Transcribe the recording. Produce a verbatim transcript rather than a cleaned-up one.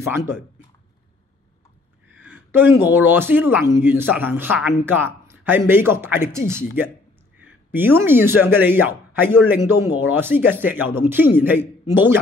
反對。對俄羅斯能源實行限價係美國大力支持嘅。表面上嘅理由係要令到俄羅斯嘅石油同天然氣冇人。